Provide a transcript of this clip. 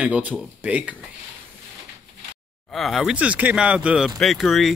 And go to a bakery. All right, we just came out of the bakery.